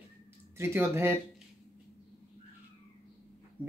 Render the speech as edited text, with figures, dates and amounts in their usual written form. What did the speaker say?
তৃতীয় অধ্যায়ের।